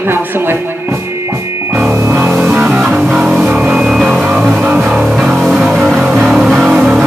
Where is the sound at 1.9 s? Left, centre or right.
Right.